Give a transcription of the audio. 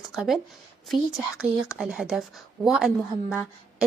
قبل في تحقيق الهدف والمهمة.